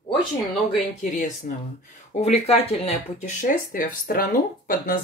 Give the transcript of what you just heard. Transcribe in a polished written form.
Очень много интересного. Увлекательное путешествие в страну под названием.